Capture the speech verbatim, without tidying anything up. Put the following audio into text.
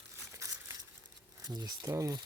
Дістану.